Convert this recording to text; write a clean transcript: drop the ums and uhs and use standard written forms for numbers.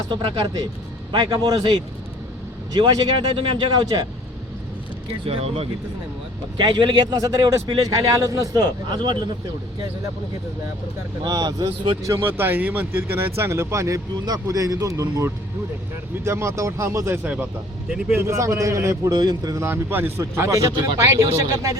असतो प्रकार ते बायका पोरं सहित जीवाशी खेळताय तुम्ही आमच्या गावच्या. करावं लागेल. कॅज्युअल घेत नसतं तर एवढं स्पिलेज खाली आलंच नसतं. आज वाढलं नसतं एवढं. कॅज्युअल आपण घेतच नाही, आपण कारखाना. माझं स्वच्छ मत आहे, म्हणते का नाही चांगलं पाणी आहे, पिऊन दाखवू द्या ह्यांनी दोन दोन घोट. मी त्या मतावर ठामच आहे साहेब. आता त्यांनी तुम्ही सांगताय का नाही पुढं यंत्रणेला आम्ही पाणी स्वच्छ पाठवतोय. आणि त्याच्यात तुम्ही पाय ठेवू शकत नाही.